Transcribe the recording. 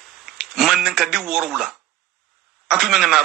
Mandinka di 7. Atolu meŋ ŋa na.